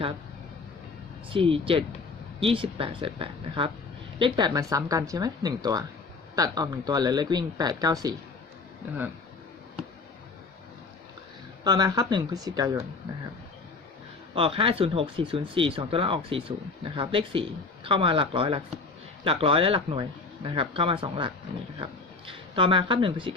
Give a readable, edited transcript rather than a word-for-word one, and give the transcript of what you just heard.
ครับ4 7 28ใส่8นะครับ เลข8มันซ้ำกันใช่ไหม1ตัว ตัดออก1ตัวเหลือเลขวิ่ง8 9 4นะครับ ต่อมาครับ1พฤศจิกายนนะครับ ออก506 404 2ตัวล่างออก40นะครับ เลข4เข้ามาหลักร้อยหลักร้อยและหลักหน่วยนะครับ เข้ามา2หลักนี้นะครับ ต่อมาครับ1พฤศจิ